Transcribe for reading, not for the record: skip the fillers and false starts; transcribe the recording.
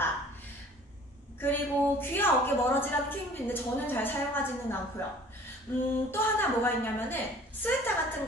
그리고 귀와 어깨 멀어지라는 키링도 있는데 저는 잘 사용하지는 않고요. 또 하나 뭐가 있냐면은 스웨터 같은